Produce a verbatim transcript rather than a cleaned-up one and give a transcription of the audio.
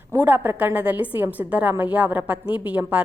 ಮೂಡಾ ಪ್ರಕರಣದಲ್ಲಿ ಸಿಎಂ ಸಿದ್ದರಾಮಯ್ಯ, ಅವರ ಪತ್ನಿ ಬಿಎಂ.